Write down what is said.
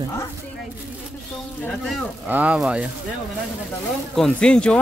Ah, vaya. Con cincho.